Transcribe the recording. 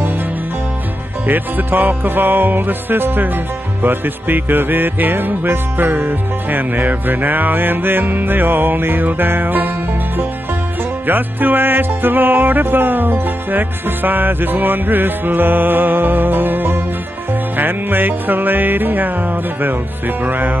It's the talk of all the sisters, but they speak of it in whispers, and every now and then they all kneel down just to ask the Lord above to exercise His wondrous love and make a lady out of Elsie Brown.